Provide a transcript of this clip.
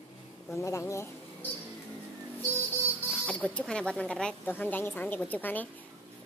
घूमने जाएंगे। आज गुच्चू खाना बहुत मन कर रहा है, तो हम जाएंगे शाम के गुच्चू खाने।